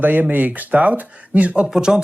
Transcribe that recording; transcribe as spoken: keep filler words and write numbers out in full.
Dajemy jej kształt, niż od początku.